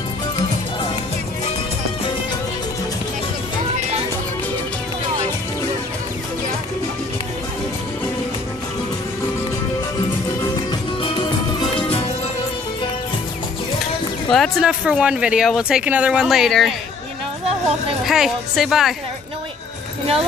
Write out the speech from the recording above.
Well, that's enough for one video. We'll take another one later. You know the whole thing with Hey, say bye. No, wait. You know.